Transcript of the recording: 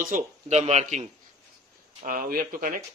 Also the marking we have to connect.